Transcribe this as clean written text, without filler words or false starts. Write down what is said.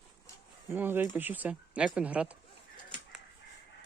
Ну, а почти все. Як виноград.